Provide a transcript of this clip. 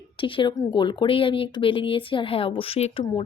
ঠিক সেরকম গোল করেই আমি একটু বেলে নিয়েছি। আর হ্যাঁ, অবশ্যই একটু মোটা।